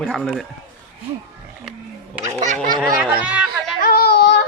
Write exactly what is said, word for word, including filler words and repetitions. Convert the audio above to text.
ไม่ทันเลยเนี่ย โอ้ โอ้โห